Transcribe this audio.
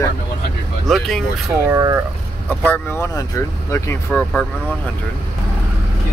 Apartment 100, but looking for apartment 100. Looking for apartment 100.